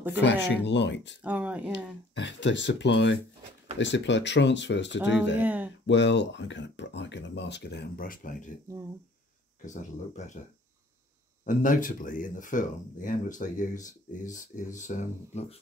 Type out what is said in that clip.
Flashing light. All right, yeah. They supply transfers to do that. Yeah. Well, I'm gonna mask it out and brush paint it because that'll look better. And notably, in the film, the ambulance they use is looks